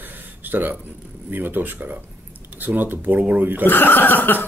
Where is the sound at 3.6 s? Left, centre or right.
Left.